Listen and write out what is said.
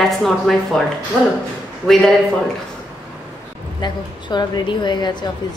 That's not my fault, বলো, ওয়েদারের fault. দেখো সৌরভ রেডি হয়ে গেছে অফিস।